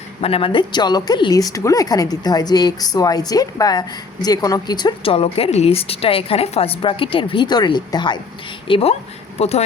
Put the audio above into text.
মানে আমাদের চলকের লিস্টগুলো এখানে দিতে হয়, যে x, Y, Z বা যে কোনো কিছুর চলকের লিস্টটা এখানে ফার্স্ট ব্র্যাকেটের ভিতরে লিখতে হয়। এবং প্রথমে।